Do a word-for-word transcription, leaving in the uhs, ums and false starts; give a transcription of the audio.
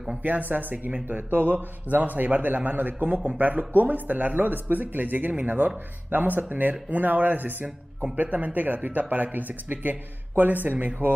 Confianza, seguimiento de todo. Los vamos a llevar de la mano de cómo comprarlo, cómo instalarlo. Después de que les llegue el minador, vamos a tener una hora de sesión completamente gratuita para que les explique cuál es el mejor.